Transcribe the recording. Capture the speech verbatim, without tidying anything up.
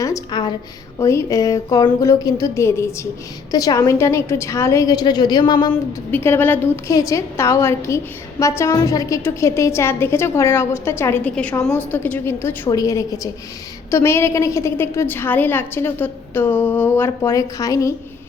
আর ওই কর্নগুলো কিন্তু দিয়ে দিয়েছি। তো চাউমিনটা না একটু ঝাল হয়ে গেছিলো, যদিও মামাম বিকেলবেলা দুধ খেয়েছে, তাও আর কি বাচ্চা মানুষ আর কি একটু খেতেই চায়। আর দেখেছো ঘরের অবস্থা, চারিদিকে সমস্ত কিছু কিন্তু ছড়িয়ে রেখেছে। তো মেয়ের এখানে খেতে খেতে একটু ঝালই লাগছিলো, তো তো ও আর পরে খায়নি।